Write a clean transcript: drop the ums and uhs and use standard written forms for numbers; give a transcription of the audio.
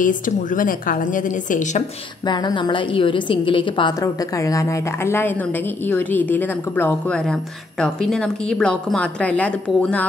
Waste മുഴുവൻ കളഞ്ഞതിന് ശേഷം വേണം നമ്മൾ ഈ ഒരു സിങ്കിലേക്ക് പാത്രം ഇട്ട് കഴുകാനായിട്ട്. അല്ല എന്നുണ്ടെങ്കിൽ ഈ ഒരു രീതിയിൽ നമുക്ക് ബ്ലോക്ക് വരാം കേട്ടോ. പിന്നെ നമുക്ക് ഈ ബ്ലോക്ക് മാത്രമല്ല, അത് പോകുന്ന ആ